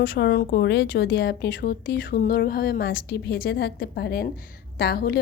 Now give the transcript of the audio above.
অনুসরণ করে যদি আপনি সত্যি সুন্দরভাবে মাছটি ভেজে থাকতে পারেন, তাহলে।